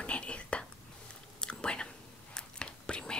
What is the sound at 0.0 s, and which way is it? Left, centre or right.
Whispering, centre.